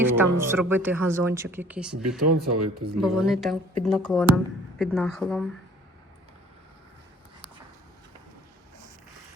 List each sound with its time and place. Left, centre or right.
0.2 s speech: centre
2.0 s speech: right
3.0 s speech: centre